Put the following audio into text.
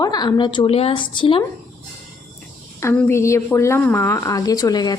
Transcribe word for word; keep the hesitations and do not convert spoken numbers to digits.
আমরা চলে আসছিলাম, আমি বেরিয়ে পড়লাম, মা আগে চলে গেছে।